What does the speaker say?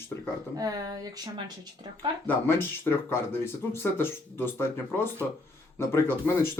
4 карти. Якщо менше чотирьох карт. Да, менше 4 карт. Дивіться, тут все теж достатньо просто. Наприклад, в мене 4